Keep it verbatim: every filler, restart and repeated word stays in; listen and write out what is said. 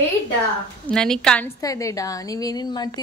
ನನಗೆ ಕಾಣಿಸ್ತಾ ಇದೆ ಡಾ, ನೀವೇನೇನು ಮಾಡ್ತೀರ.